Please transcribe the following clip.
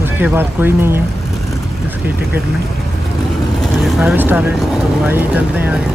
उसके बाद कोई नहीं है इसकी टिकट में। ये 5 स्टार है, तो आइए चलते हैं आगे।